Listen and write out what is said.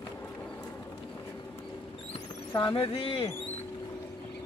સામેથી.